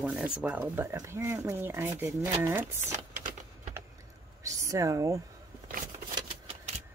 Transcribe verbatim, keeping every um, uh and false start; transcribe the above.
One as well, but apparently I did not. So